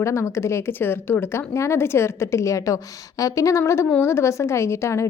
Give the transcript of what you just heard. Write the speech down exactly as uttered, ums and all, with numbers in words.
നമുക്കിതിലേക്ക് ചേർത്ത് കൊടുക്കാം. ഞാനത് ചേർത്തിട്ടില്ല കേട്ടോ. പിന്നെ നമ്മളത് മൂന്ന് ദിവസം കഴിഞ്ഞിട്ടാണ്.